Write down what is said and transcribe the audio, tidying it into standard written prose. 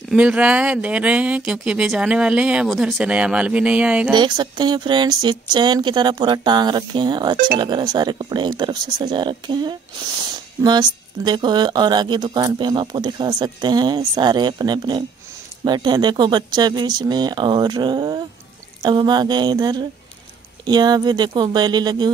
मिल रहा है, दे रहे हैं, क्योंकि अभी जाने वाले हैं, अब उधर से नया माल भी नहीं आएगा। देख सकते हैं फ्रेंड्स, ये चैन की तरह पूरा टांग रखे हैं और अच्छा लग रहा है, सारे कपड़े एक तरफ से सजा रखे हैं, मस्त। देखो, और आगे दुकान पे हम आपको दिखा सकते हैं, सारे अपने अपने बैठे हैं। देखो बच्चा बीच में, और अब हम आ गए इधर, यहाँ भी देखो बैली लगी हुई।